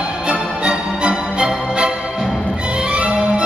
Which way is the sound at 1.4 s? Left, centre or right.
Centre.